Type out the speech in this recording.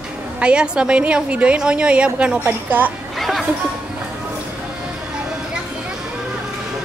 Ayah, selama ini yang videoin Onyo ya, bukan Opa Dika.